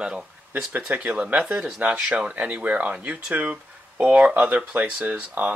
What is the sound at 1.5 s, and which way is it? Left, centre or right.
Speech, centre.